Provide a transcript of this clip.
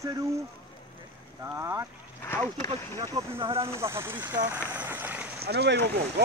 Předu. Tak. A už to točím, naklopím na hranu, bacha turista. A novej oblouk.